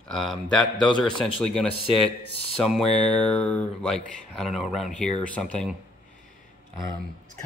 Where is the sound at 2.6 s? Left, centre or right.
Centre.